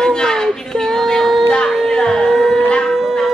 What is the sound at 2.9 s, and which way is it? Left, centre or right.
Shofar, centre.